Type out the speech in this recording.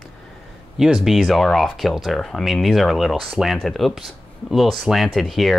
USBs are off kilter. I mean, these are a little slanted. Oops, a little slanted here.